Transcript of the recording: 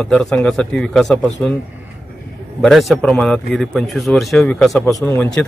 मतदारसंघासाठी विकासापासून बऱ्याचशा प्रमाणात गेली 25 वर्ष विकासापासून वंचित.